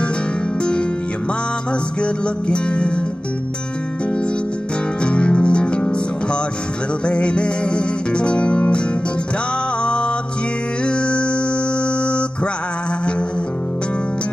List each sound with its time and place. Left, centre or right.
2.0 s music: left
5.0 s music: left
7.1 s music: left
9.8 s music: left